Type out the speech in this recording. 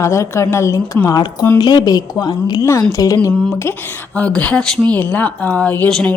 ಆಧಾರ್ ಕಾರ್ಡ್ನ ಲಿಂಕ್ ಮಾಡ್ಕೊಳ್ಳೇಬೇಕು. ಹಂಗಿಲ್ಲ ಅಂತೇಳಿ ನಿಮಗೆ ಗೃಹಲಕ್ಷ್ಮಿ ಎಲ್ಲ ಯೋಜನೆಗಳು.